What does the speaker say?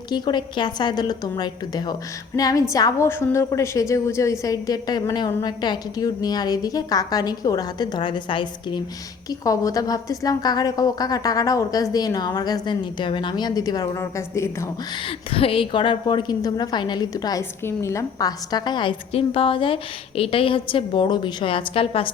কী করে ক্যাচায় দিল তোমরা একটু দেখো। মানে আমি যাবো সুন্দর করে সেজে গুজে ওই সাইড দিয়ে একটা মানে অন্য একটা অ্যাটিটিউড নিয়ে, আর এদিকে কাকা নাকি ওর হাতে ধরাই দিয়েছে আইসক্রিম। কি কব, তা ভাবতেছিলাম কাকারে কব, কাকা টাকাটা ওর কাছ দিয়ে নাও, আমার কাছ দিয়ে নিতে হবে না, আমি আর দিতে পারবো না, ওর কাছ দিয়ে দাও। তো এই করার পর কিন্তু আমরা ফাইনালি দুটো আইসক্রিম নিলাম। 5 টাকায় আইসক্রিম পাওয়া যায়, এটাই হচ্ছে বড় বিষয়। আজকাল 5